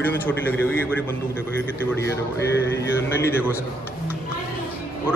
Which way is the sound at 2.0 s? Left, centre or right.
Left.